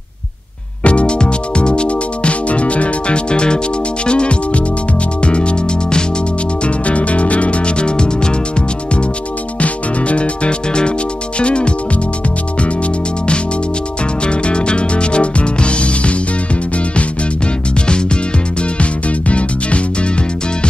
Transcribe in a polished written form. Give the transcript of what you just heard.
(no speech)